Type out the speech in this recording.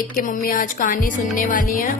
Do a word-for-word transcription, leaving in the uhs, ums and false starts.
के मम्मी आज कहानी सुनने वाली हैं।